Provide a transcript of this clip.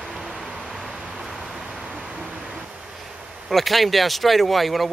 Well, I came down straight away when I